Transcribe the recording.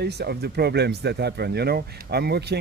Of the problems that happen, you know. I'm working.